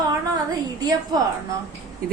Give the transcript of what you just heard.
ആണോ അതോ ഇടിയപ്പമാണോ? ഇത്.